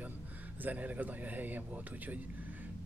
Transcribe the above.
Zeneileg az nagyon helyén volt, úgyhogy.